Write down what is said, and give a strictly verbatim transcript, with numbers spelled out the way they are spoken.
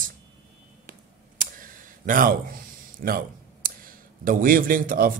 Now, now the wavelength of